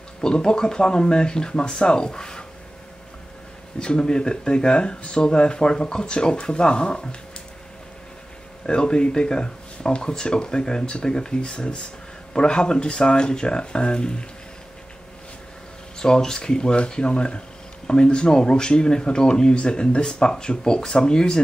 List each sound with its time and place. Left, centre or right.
0.2 s speech: centre
3.8 s speech: centre
8.6 s speech: left
16.0 s speech: centre